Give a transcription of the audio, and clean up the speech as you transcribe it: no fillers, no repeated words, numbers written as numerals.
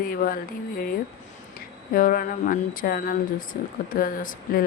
ఇవాళ వీడియో. ఎవరైనా మన ఛానల్ చూస్తే, కొత్తగా చూస్తే.